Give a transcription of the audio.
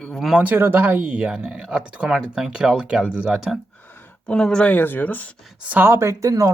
Montero daha iyi yani. Atletico Madrid'den kiralık geldi zaten. Bunu buraya yazıyoruz. Sağ bekte.